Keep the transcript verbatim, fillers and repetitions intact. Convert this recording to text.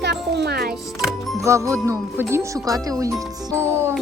Фломастер. Два в одному. Ходім шукати олівці. О,